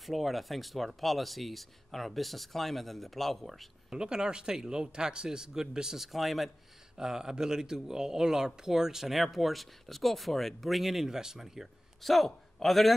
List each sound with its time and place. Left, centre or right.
0.0 s speech: centre
3.9 s speech: centre
5.9 s speech: centre
7.0 s speech: centre
12.0 s a man's voice: centre